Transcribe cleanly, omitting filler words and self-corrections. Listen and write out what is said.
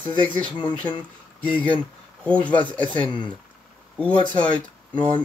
60 München gegen Rot-Weiß Essen. Uhrzeit 9.